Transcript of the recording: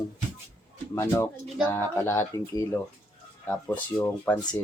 Manok na kalahating kilo. Tapos yung pansit.